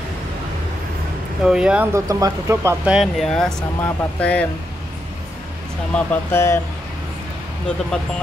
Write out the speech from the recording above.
Oh ya, untuk tempat duduk paten ya, sama paten. Sama paten. Untuk tempat